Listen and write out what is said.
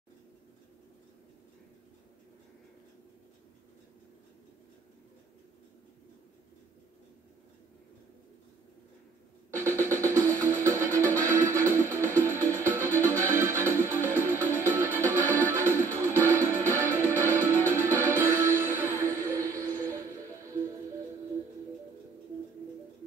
(no speech)